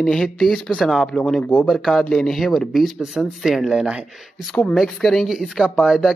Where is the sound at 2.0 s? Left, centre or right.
Centre.